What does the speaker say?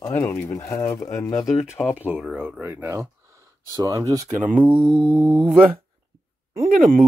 I don't even have another Toploader out right now. So I'm just going to move. I'm going to move.